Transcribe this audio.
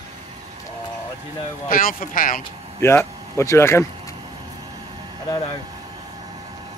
Oh, do you know what? Pound for pound. Yeah, what do you reckon? I don't know.